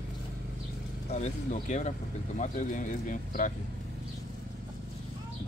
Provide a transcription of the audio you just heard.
A veces lo quiebra porque el tomate es bien frágil.